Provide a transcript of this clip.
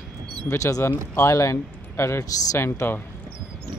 Which has an island at its center.